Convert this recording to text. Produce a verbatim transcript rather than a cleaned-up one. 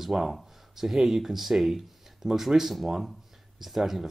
As well. So here you can see the most recent one is the thirteenth of